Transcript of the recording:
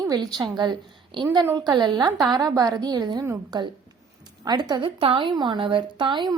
வெளிச்சங்கள். இந்த நூல்கள் எல்லாம் தாராபாரதி எழுதின நூல்கள். அடுத்தது தாயுமானவர்.